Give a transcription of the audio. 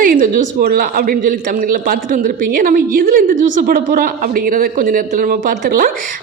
இந்த ஜூஸ் போடலாம் அப்படின்னு சொல்லி தமிழில் பார்த்துட்டு வந்திருப்பீங்க. நம்ம எதில் இந்த ஜூஸை போட போகிறோம் அப்படிங்கிறத கொஞ்ச நேரத்தில் நம்ம பார்த்துடலாம்.